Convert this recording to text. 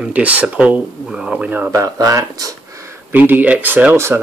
Disk support, right, we know about that. BDXL, so